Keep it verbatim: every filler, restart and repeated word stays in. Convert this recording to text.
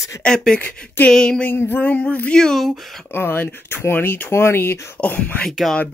Epic gaming room review on twenty twenty. Oh my god.